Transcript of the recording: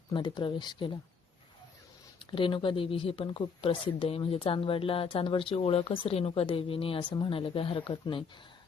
मध्ये प्रवेश केला. रेणुका देवी हे पण खूप प्रसिद्ध आहे. म्हणजे चांदवडची ओळखच रेणुका देवीने असं म्हणायला काही हरकत नाही.